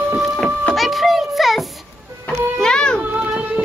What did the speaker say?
My princess! No!